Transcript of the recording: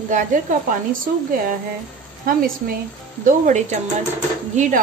गाजर का पानी सूख गया है। हम इसमें 2 बड़े चम्मच घी।